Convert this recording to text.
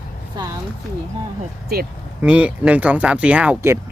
3 4 5 6 7 มี1 2 3 4 5 6 7